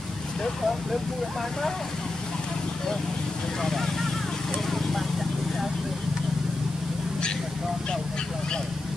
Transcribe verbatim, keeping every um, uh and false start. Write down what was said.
លើកលើកគូបានមក។